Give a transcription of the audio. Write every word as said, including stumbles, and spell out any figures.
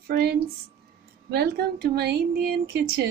Friends, welcome to my Indian kitchen.